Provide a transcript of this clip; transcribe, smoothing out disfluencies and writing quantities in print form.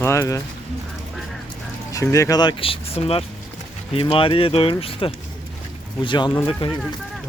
Vay be. Şimdiye kadar kısımlar mimariye doyurmuştu da bu canlılık.